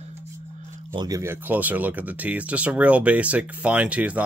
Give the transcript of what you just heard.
We'll give you a closer look at the teeth. Just a real basic fine tooth.